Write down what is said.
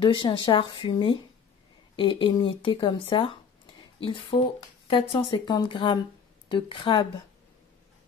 Deux chinchards fumés et émiettés comme ça. Il faut 450 g de crabe.